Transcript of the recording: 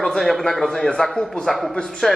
Wynagrodzenie zakupu, zakupy sprzętu.